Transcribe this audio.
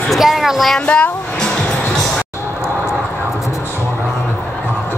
It's getting our Lambo.